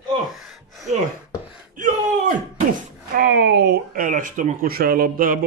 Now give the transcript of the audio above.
Oh, jaj, jaj, puff, au, elestem a kosárlabdába.